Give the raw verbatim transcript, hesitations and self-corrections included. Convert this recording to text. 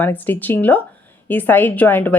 మనకి స్టిచ్చింగ్లో ఈ side joint.